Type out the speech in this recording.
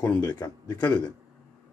Konumdayken. Dikkat edin.